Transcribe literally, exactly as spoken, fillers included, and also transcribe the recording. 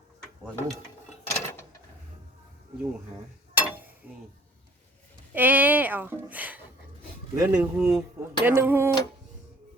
ปล่อยมือ ยุ่งหา นี่ เออ๋อ เหลือหนึ่งหู เหลือหนึ่งหู